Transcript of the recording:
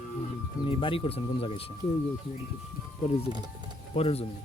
আপনি বাড়ি করছেন কোন জায়গায় এসে? এই যে এখানে বাড়ি করছি, পরের জমি। পরের জমি।